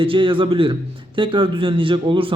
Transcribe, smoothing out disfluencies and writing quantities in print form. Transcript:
yazabilirim. Tekrar düzenleyecek olursam.